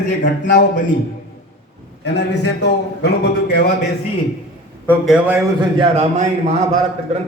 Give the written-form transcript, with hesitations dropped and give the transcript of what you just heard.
જે ઘટનાઓ બની એના વિશે તો ઘણું બધું કહેવા બેસી તો કહેવાય એવું છે, જ્યાં રામાયણ મહાભારત ગ્રંથ.